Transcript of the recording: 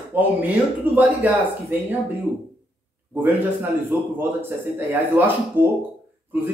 O aumento do Vale Gás, que vem em abril. O governo já sinalizou por volta de R$ 60, eu acho pouco. Inclusive,